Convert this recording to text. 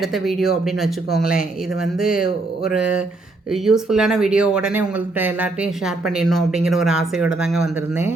எடுத்த வீடியோ அப்படின்னு வச்சுக்கோங்களேன். இது வந்து ஒரு யூஸ்ஃபுல்லான வீடியோ, உடனே உங்கள்கிட்ட எல்லார்ட்டையும் ஷேர் பண்ணிடணும் அப்படிங்கிற ஒரு ஆசையோடு தாங்க வந்திருந்தேன்.